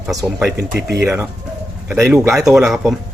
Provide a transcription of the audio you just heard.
ผสมไปเป็นปีๆแล้วเนาะ ก็ได้ลูกหลายตัวแล้วครับผม